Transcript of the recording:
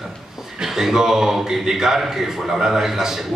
Tengo que indicar que Fuenlabrada es la segunda.